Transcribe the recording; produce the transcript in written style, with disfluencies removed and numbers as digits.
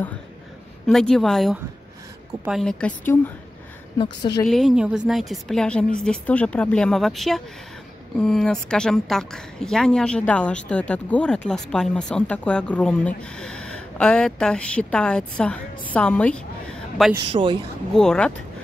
Надеваю купальный костюм, но, к сожалению, вы знаете, с пляжами здесь тоже проблема. Вообще, скажем так, я не ожидала, что этот город Лас-Пальмас, он такой огромный. Это считается самый большой город.